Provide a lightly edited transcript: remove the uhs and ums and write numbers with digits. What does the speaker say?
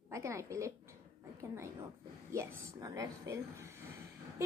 Why can I fill it? Why can I not fill it? Yes, now let's fill.